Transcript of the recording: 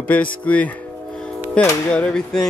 Basically, yeah, we got everything.